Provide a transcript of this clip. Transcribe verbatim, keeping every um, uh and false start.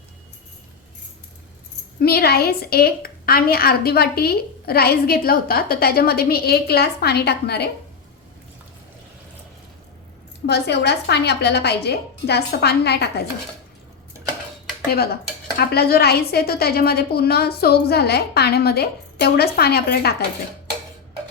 मी rice एक आणि अर्धी वाटी राईस घेतला होता, तर त्याच्यामध्ये मी एक ग्लास पाणी टाकणार आहे. बस एवढाच पाणी आपल्याला पाहिजे, जास्त पाणी नाही टाकायचं. हे बघा, आपला जो राईस आहे तो त्याच्यामध्ये पूर्ण सोक झाला आहे पाण्यामध्ये, तेवढंच पाणी आपल्याला टाकायचं आहे.